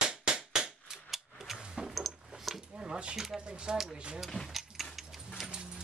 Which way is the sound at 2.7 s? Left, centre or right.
Right.